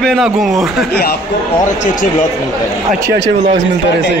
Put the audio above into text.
ना गुम हो, आपको और अच्छे अच्छे ब्लॉग्स मिलते हैं, अच्छे अच्छे ब्लॉग्स मिलते रहे।